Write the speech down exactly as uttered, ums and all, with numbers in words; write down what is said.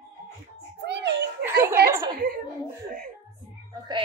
Pretty, I guess. โอเค.